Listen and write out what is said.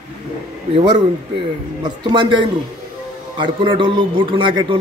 ఎవరు మస్తు మంది అయినరు, అడుకునేటోళ్ళు, బూట్లు నాకేటోళ్ళు.